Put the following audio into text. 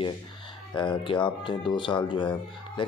है कि आपने 2 साल जो है।